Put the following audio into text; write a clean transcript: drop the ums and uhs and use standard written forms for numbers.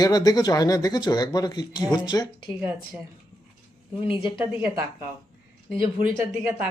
চেহারা দেখেছো, আয়না দেখেছো একবার কি কি হচ্ছে? ঠিক আছে, তুমি নিজেরটার দিকে তাকাও, নিজের ভুঁড়িটার দিকে।